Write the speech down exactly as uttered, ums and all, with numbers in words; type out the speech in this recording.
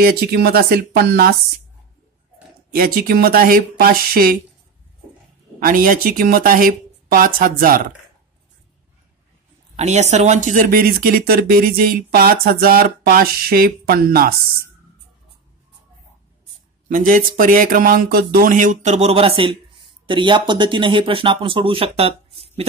याची किंमत असेल पन्नास, याची किंमत आहे पाचशे आणि याची किंमत आहे पाच हजार. आणि या सर्वांची जर बेरीज केली तर बेरीज येईल पाच हजार पाचशे पन्नास. म्हणजेच पर्याय क्रमांक दोन हे उत्तर बरोबर असेल. तर या पद्धतीने हे प्रश्न आपण सोडवू शकतात.